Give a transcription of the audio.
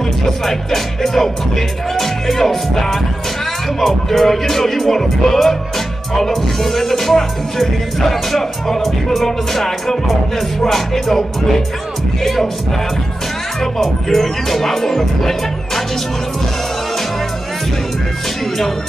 It just like that. It don't quit. It don't stop. Come on, girl, you know you wanna fuck. All the people in the front, put your hands up, up. All the people on the side, come on, let's rock. It don't quit. It don't stop. Come on, girl, you know I wanna fuck. I just wanna fuck you. No.